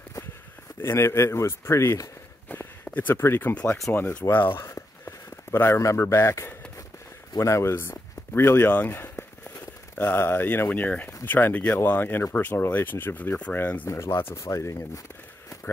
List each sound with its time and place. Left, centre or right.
0.7 s speech: left
2.4 s a sound: left
3.2 s speech: left
4.6 s a sound: left
7.3 s speech: left
8.6 s speech: left
13.8 s speech: left